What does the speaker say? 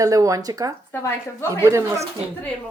Леончика. І Вставайте вдвох, я будемо буду вам підтримувати.